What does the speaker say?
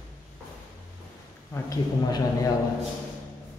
Aqui com uma janela.